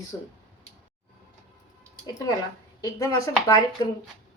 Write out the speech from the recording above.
किसून. हे तुम्हाला एकदम असं बारीक करून.